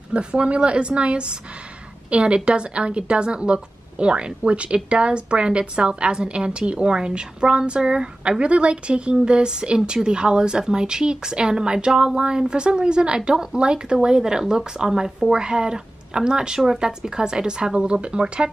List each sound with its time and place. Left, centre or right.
0.1 s a woman's voice: right